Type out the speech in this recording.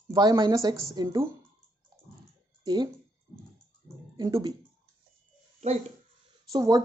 Y minus x into A into B, right? So what